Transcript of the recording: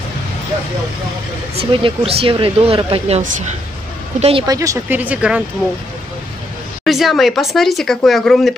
Сегодня курс евро и доллара поднялся. Куда ни пойдешь, а впереди Гранд Молл. Друзья мои, посмотрите, какой огромный